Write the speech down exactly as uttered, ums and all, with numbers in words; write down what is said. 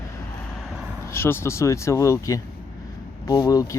Що стосується вилки, по вилки.